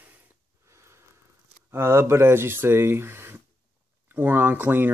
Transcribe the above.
But as you see, we're on clean.